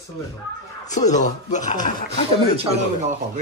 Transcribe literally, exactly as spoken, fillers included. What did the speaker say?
吃味道。吃味道，不还还还还没有吃味道。好。